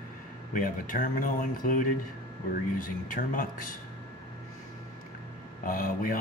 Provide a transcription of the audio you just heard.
We have a terminal included. We're using Termux. We